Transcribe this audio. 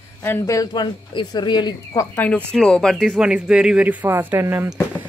And belt one is really kind of slow, but this one is very, very fast. And